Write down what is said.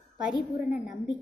பரிபூரண நம்பிக்கை.